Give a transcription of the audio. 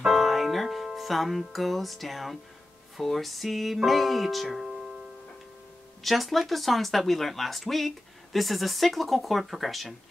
Minor, thumb goes down for C major. Just like the songs that we learned last week, this is a cyclical chord progression.